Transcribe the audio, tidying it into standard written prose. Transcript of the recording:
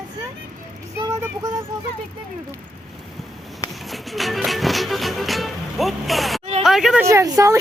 Biz normalde bu kadar fazla beklemiyorduk. Arkadaşlar sağlık.